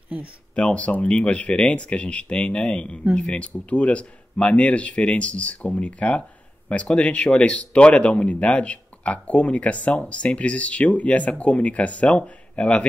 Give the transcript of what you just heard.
Isso. Então, são línguas diferentes que a gente tem, né, em diferentes culturas, maneiras diferentes de se comunicar. Mas quando a gente olha a história da humanidade, a comunicação sempre existiu e essa comunicação, ela vem